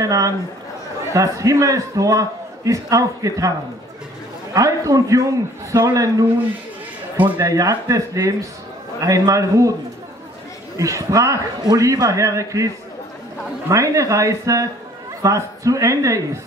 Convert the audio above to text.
An, das Himmelstor ist aufgetan. Alt und jung sollen nun von der Jagd des Lebens einmal ruhen. Ich sprach, o lieber Herr Christ, meine Reise fast zu Ende ist.